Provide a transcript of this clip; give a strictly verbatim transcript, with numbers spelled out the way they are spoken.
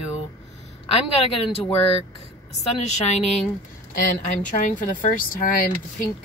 I'm gonna get into work. Sun is shining, and I'm trying for the first time the pink.